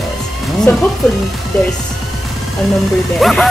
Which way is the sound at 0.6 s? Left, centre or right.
Centre.